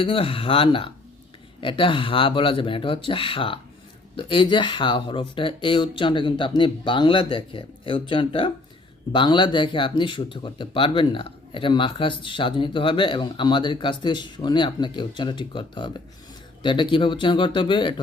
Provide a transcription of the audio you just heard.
কিন্তু হা না, এটা হা বলা যাবে না, এটা হচ্ছে হা। তো এই যে হা হরফটা, এই উচ্চারণটা কিন্তু আপনি বাংলা দেখে, এই উচ্চারণটা বাংলা দেখে আপনি শুদ্ধ করতে পারবেন না। এটা মাখরাজ সাহায্য নিতে হবে এবং আমাদের কাছ থেকে শুনে আপনাকে উচ্চারণটা ঠিক করতে হবে। তো এটা কীভাবে উচ্চারণ করতে হবে? এটা